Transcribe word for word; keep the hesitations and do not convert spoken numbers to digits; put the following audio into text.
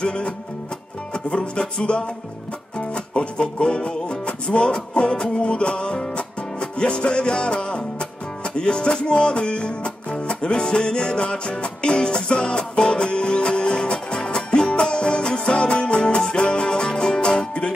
Wierzymy w różne cuda, choć wokoło zło obłuda. Jeszcze wiara, jeszcześ młody, by się nie dać iść za wody. I to już cały mój świat. Gdy